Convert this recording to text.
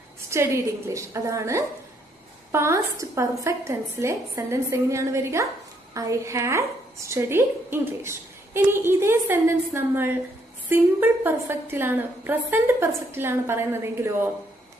Studied English. അതാണ് past perfect ടെൻസിലെ sentence. എങ്ങനെയാണ് വരിക? I had studied English. ഇനി ഇതേ സെന്റൻസ് നമ്മൾ സിമ്പിൾ പെർഫെക്റ്റിലാണ്, പ്രസന്റ് പെർഫെക്റ്റിലാണ് പറയുന്നതെങ്കിലോ?